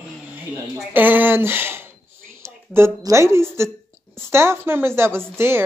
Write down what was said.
And the ladies, the staff members that was there.